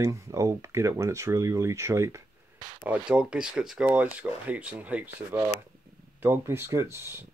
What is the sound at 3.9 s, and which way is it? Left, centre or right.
Speech, centre.